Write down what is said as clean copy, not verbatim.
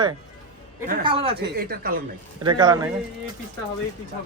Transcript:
এটা কালার আছে। এটার কালার নাই। এটা কালার নাই না? এই পিসটা হবে, এই পিস হবে।